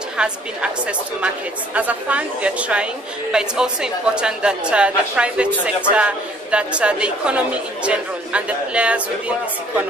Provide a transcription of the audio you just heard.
Has been access to markets. As a fund, we are trying, but it's also important that the private sector, that the economy in general, and the players within this economy.